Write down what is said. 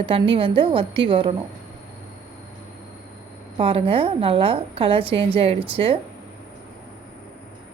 தண்ணி வந்து வற்றி வரணும். பாருங்கள், நல்லா கலர் சேஞ்ச் ஆகிடுச்சு.